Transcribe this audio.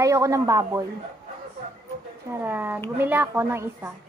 Ayoko ng baboy. Charan. Bumili ako ng isa.